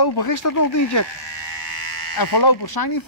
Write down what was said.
Voorlopig is dat nog niet, Jack. En voorlopig zijn die